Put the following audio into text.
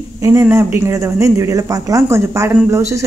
என்னென்ன அப்படிங்கிறத வந்து இந்த வீடியோவில் பார்க்கலாம். கொஞ்சம் பேட்டர்ன் ப்ளவுசஸ்.